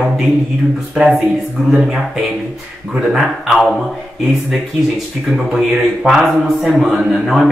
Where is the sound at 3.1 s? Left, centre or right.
Centre.